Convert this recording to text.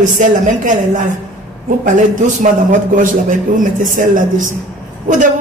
Le sel là, même quand elle est là, vous parlez doucement dans votre gorge là-bas et puis vous mettez sel là-dessus. Vous devez